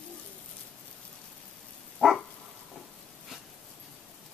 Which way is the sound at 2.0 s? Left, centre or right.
Centre.